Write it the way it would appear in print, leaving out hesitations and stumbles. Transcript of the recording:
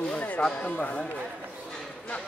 7 number है।